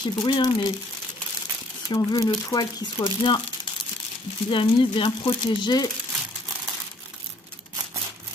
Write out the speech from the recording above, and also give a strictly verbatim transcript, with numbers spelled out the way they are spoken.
Bruit, hein, mais si on veut une toile qui soit bien, bien mise, bien protégée.